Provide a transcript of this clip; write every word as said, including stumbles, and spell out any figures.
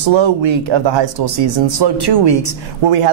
Slow week of the high school season, slow two weeks where we had.